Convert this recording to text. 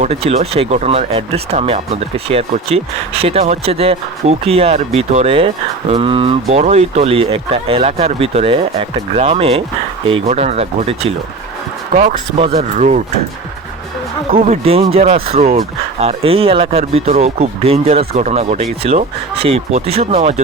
ঘটেছিল সেই ঘটনার অ্যাড্রেসটা আমি আপনাদেরকে শেয়ার করছি। সেটা হচ্ছে যে উখিয়ার ভিতরে বড়ইতলি একটা এলাকার ভিতরে একটা গ্রামে এই ঘটনাটা ঘটেছিল। কক্সবাজার রোড খুবই ডেঞ্জারাস রোড, আর এই এলাকার ভিতরেও খুব ডেঞ্জারাস ঘটনা ঘটে গেছিল। সেই প্রতিশোধ নেওয়ার জন্য।